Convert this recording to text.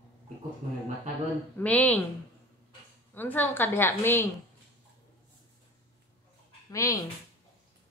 Ikot mga mata god. Ming. Unsa man ka diha, Ming? Ming.